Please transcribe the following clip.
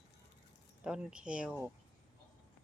ต้นเคล